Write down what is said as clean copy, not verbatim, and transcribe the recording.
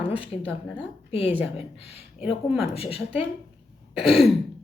মানুষ কিন্তু আপনারা পেয়ে যাবেন। এরকম মানুষের সাথে।